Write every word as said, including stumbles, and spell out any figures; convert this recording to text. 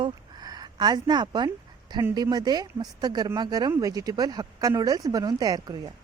आज ना आपण थंडीमध्ये मस्त गरमागरम vegetable hakka noodles बनवून तयार करूया.